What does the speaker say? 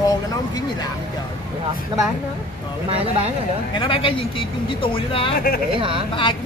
Nó không kiếm gì làm trời. Vậy hả? Nó bán đó. Mai nó bán rồi đó. Nghe nó bán cái viên chi chung với tôi nữa đó. Vậy hả? Ai cũng.